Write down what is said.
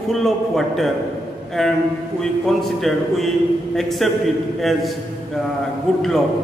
Full of water, and we consider, we accept it as good luck.